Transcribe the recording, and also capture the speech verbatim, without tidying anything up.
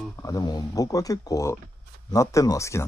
あ、でも僕は結構、なってるのは好きなん。